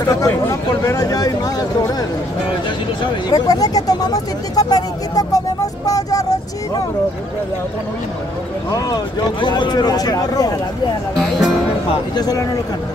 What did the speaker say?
Una polvera allá y más torero. Recuerden que tomamos tintico, periquito, comemos pollo, arroz chino. No, pero la otra no vino. No, yo como chero chino arroz. La vieja, la vieja. Ella sola no lo canta.